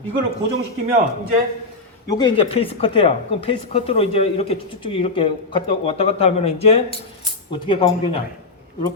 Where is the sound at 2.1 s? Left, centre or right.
Centre.